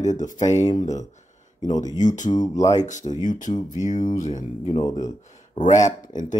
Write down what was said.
The fame, the YouTube likes, the YouTube views, and the rap and things.